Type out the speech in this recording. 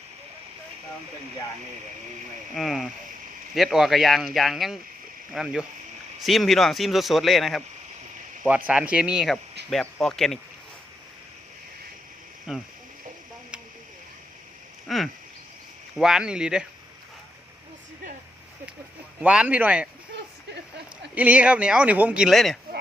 ถ้ามันเป็นยางนี่แบบนี้ไม่ เด็ดออกกับยางยางยังนั่นอยู่ ซิมพี่น้องซิมสดๆเลยนะครับ ปลอดสารเคมีครับ แบบออร์แกนิก หวานอีหลีเด้ หวานพี่หน่อย อีหลีครับนี่เอานี่ผมกินเลยเนี่ย